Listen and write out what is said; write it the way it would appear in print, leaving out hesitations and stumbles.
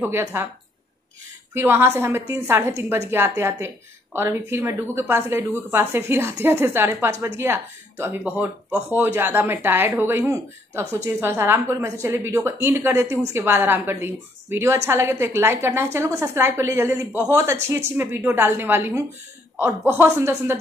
हो गया था। फिर वहाँ से हमें 3 साढ़े 3 बज गया आते आते। और अभी फिर मैं डुगू के पास गई, डुगू के पास से फिर आते आते 5:30 बज गया। तो अभी बहुत बहुत ज़्यादा मैं टायर्ड हो गई हूँ। तो अब सोचिए थोड़ा सा आराम करूँ। मैं सोचा चलिए वीडियो को एंड कर देती हूँ, उसके बाद आराम कर दी हूँ। वीडियो अच्छा लगे तो एक लाइक करना है, चैनल को सब्सक्राइब कर लीजिए जल्दी जल्दी। बहुत अच्छी अच्छी मैं वीडियो डालने वाली हूँ और बहुत सुंदर सुंदर।